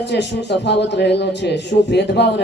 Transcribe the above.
વચ્ચે શું તફાવત રહેલો છે, શું ભેદભાવ?